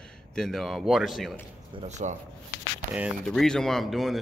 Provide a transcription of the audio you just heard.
than the water sealant that I saw. And the reason why I'm doing this